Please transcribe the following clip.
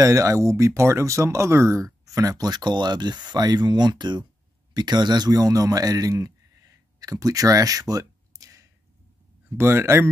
I will be part of some other FNAF plush collabs if I even want to, because as we all know, my editing is complete trash, but I